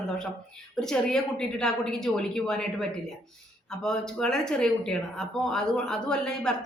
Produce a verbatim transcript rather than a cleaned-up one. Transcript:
സന്തോഷം. ഒരു ചെറിയ കുട്ടിയിട്ടിട്ട് ആ കുട്ടിക്ക് ജോലിക്ക് പോകാനായിട്ട് പറ്റില്ല. അപ്പോൾ വളരെ ചെറിയ കുട്ടിയാണ്. അപ്പോൾ അത് അതുമല്ല ഈ ഭർത്താവ്.